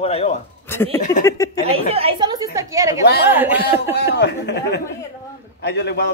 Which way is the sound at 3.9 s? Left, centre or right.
Left.